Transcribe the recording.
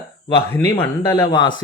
വഹ്നിമണ്ഡലവാസി.